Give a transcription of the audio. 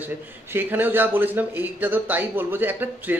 সেখানেও যা বলেছিলাম এইটা তো তাই বলবো যে একটা।